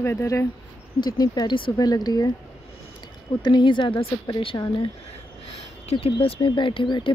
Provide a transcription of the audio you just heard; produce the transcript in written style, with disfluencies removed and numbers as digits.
Weather है, जितनी प्यारी सुबह लग रही है उतनी ही ज़्यादा सब परेशान है, क्योंकि बस में बैठे बैठे।